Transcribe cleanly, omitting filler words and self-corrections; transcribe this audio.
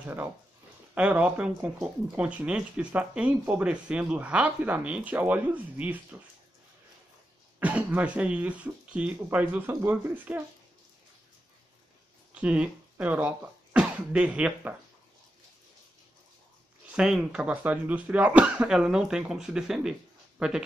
Geral. A Europa é um continente que está empobrecendo rapidamente a olhos vistos. Mas é isso que o país dos hambúrgueres quer. Que a Europa derreta. Sem capacidade industrial, ela não tem como se defender. Vai ter que